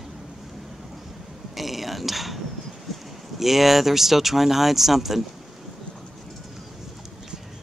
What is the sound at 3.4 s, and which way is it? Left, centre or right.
Speech, centre.